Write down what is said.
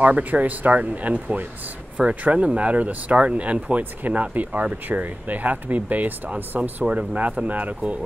Arbitrary start and end points. For a trend to matter, the start and end points cannot be arbitrary. They have to be based on some sort of mathematical